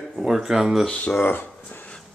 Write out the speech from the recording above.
Work on this.